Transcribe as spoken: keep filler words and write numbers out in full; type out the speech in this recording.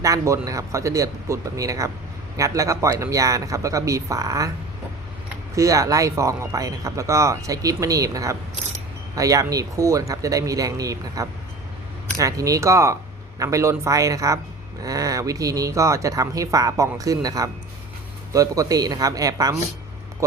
ด้านบนนะครับเขาจะเดือดปุดๆแบบนี้นะครับ งัดแล้วก็ปล่อยน้ำยานะครับ แล้วก็บีบฝา เพื่อไล่ฟองออกไปนะครับ แล้วก็ใช้กิ๊บมาหนีบนะครับ พยายามหนีบคู่นะครับ จะได้มีแรงหนีบนะครับ อ่าทีนี้ก็นำไปลนไฟนะครับอ่าวิธีนี้ก็จะทำให้ฝาป่องขึ้นนะครับ โดยปกตินะครับแอร์ปั๊มกด